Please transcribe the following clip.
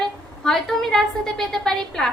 হয়তো আমি রাস্তাতে পেতে পারি।